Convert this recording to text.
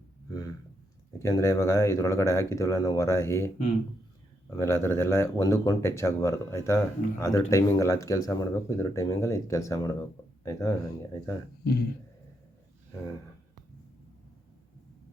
ಯಾಕೆಂದರೆ ಇವಾಗ ಇದ್ರೊಳಗಡೆ ಹಾಕಿದ್ದೀವಲ್ಲ ನಾವು ವರಾಹಿ, ಆಮೇಲೆ ಅದರದ್ದೆಲ್ಲ ಒಂದಕ್ಕೊಂದು ಟಚ್ ಆಗಬಾರ್ದು, ಆಯಿತಾ? ಅದ್ರ ಟೈಮಿಂಗಲ್ಲಿ ಅದು ಕೆಲಸ ಮಾಡಬೇಕು, ಇದ್ರ ಟೈಮಿಂಗಲ್ಲಿ ಇದು ಕೆಲಸ ಮಾಡಬೇಕು, ಆಯಿತಾ? ಹಾಗೆ, ಆಯಿತಾ? ಹ್ಞೂ. ಹಾಂ.